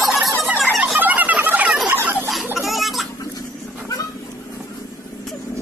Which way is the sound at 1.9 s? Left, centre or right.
Right.